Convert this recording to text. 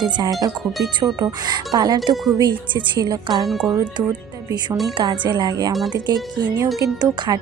জায়গা খুবই ছোট, পালার তো খুবই ইচ্ছে ছিল, কারণ গরুর দুধটা ভীষণই কাজে লাগে আমাদেরকে, কিনেও কিন্তু।